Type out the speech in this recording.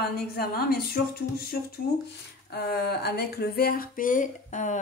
Un examen, mais surtout, surtout avec le VRP.